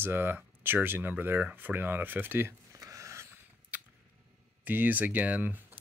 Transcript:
Jersey number there, 49 out of 50. These, again,